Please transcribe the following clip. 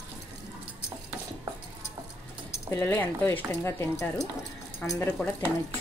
పిల్లలు ఎంతో ఇష్టంగా తింటారు, అందరూ కూడా తినొచ్చు.